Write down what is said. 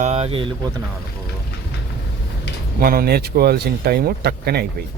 అలాగే వెళ్ళిపోతున్నాం అనుకో, మనం నేర్చుకోవాల్సిన టైము టక్కనే అయిపోయింది.